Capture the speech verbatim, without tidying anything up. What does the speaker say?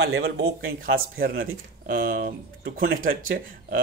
Level બહુ કંઈ ખાસ ફેર નથી, ટૂંકોને ટચ છે.